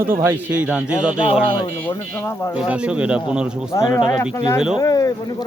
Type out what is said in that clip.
তো ভাই সেই ধান যে যতই বলেন ভাই। তো দর্শক, এটা 1555 টাকা বিক্রি হলো।